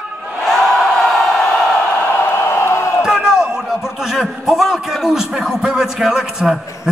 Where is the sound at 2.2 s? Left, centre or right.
Left.